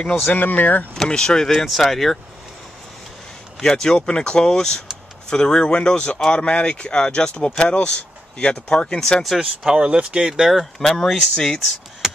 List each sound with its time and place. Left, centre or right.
0.3 s speech: left
0.9 s speech: centre
1.5 s speech: centre
3.6 s speech: centre
9.2 s speech: centre
10.5 s speech: centre
11.3 s speech: centre